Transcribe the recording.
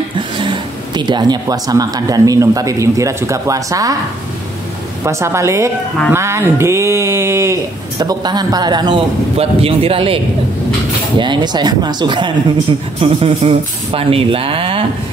Tidak hanya puasa makan dan minum, tapi Biyung Tira juga puasa. Puasa apa, Lik? Mandi. Tepuk tangan para anu buat Biyung Tira, Lik. Ya, ini saya masukkan vanila.